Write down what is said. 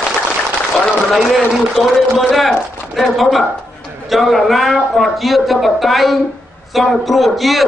បើមិនអីទេនេះតូចទេមើលដែរនេះធំចលនាប្រជាធិបតេយ្យសង្គ្រោះជាតិ។